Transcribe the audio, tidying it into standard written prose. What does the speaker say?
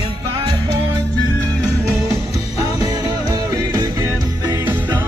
5.2. I'm in a hurry to get things done.